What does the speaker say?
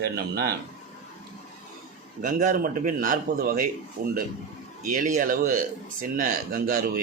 தேடினோம்னா kangaroo மட்டுமே 40 வகை உண்டு. எலி அளவு சின்ன கங்காரு.